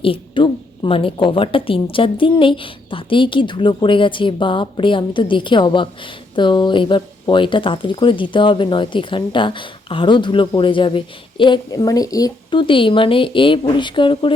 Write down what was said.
একটু মানে কভারটা 3-4 দিন নেই, তাতেই কি ধুলো পড়ে গেছে, বাপরে, আমি তো দেখে অবাক। তো এবার এটা তাড়াতাড়ি করে দিতে হবে, নয়তো এখানটা আরও ধুলো পড়ে যাবে। মানে একটুতেই মানে এই পরিষ্কার করে।